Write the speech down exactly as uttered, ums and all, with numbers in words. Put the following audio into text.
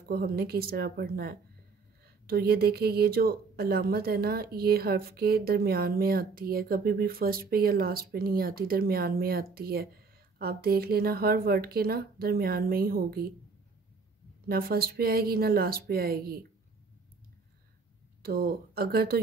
को हमने किस तरह पढ़ना है। तो ये देखें, ये जो अलामत है ना, ये हर्फ के दरमियान में आती है, कभी भी फर्स्ट पे या लास्ट पे नहीं आती, दरमियान में आती है। आप देख लेना, हर वर्ड के ना दरमियान में ही होगी, ना फर्स्ट पे आएगी ना लास्ट पे आएगी। तो अगर तो।